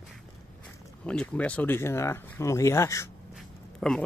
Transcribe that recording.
Onde começa a originar um riacho. Formar.